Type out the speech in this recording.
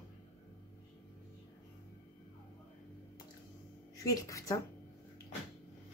شوية الكفتة.